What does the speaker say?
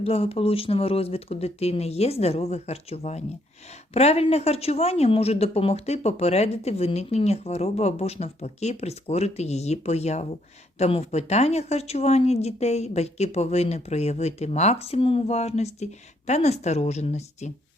Благополучного розвитку дитини є здорове харчування. Правильне харчування може допомогти попередити виникнення хвороби або ж навпаки прискорити її появу. Тому в питаннях харчування дітей батьки повинні проявити максимум уважності та настороженості.